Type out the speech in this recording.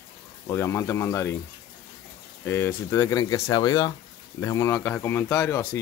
Los diamantes mandarín. Si ustedes creen que sea verdad, déjenmelo en la caja de comentarios, así.